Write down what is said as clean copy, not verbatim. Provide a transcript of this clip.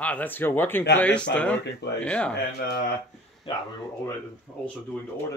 Ah, that's your working place. That's my working place. Yeah. And yeah, we were already also doing the order.